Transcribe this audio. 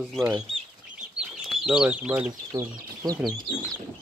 Знает. Давайте маленький тоже посмотрим.